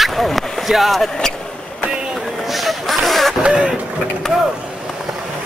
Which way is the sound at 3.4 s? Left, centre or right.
Right.